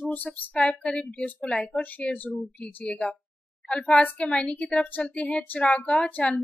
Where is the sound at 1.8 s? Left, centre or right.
Left.